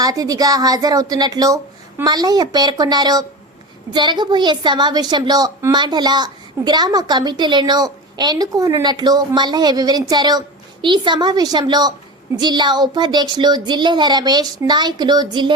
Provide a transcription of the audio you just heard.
అతిథిగా హాజరవుతున్నట్లు మల్లయ్య పేర్కొన్నారు. జరగబోయే సమావేశంలో మండల, గ్రామ కమిటీలను ఎన్నుకోనున్నట్లు మల్లయ్య వివరించారు. ఈ సమావేశంలో జిల్లా ఉపాధ్యక్షులు జిల్లెల రమేష్, నాయకులు.